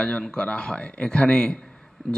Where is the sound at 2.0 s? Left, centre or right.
Centre.